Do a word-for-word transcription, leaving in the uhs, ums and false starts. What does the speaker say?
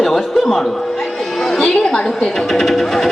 ವ್ಯವಸ್ಥೆ ಮಾಡು. ಈಗಲೇ ಮಾಡುತ್ತೇನೆ.